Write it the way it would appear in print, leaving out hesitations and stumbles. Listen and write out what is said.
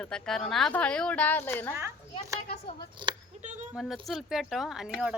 कारण आभाळ एवढं आलंय ना, म्हणलं चूल पेटव आणि एवढा.